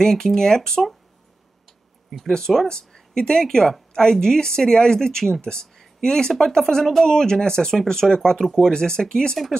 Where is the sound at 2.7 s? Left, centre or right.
Left.